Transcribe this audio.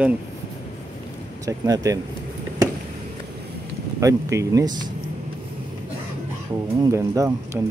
Check natin. Ay, makinis. Oo, ang ganda. Ganda.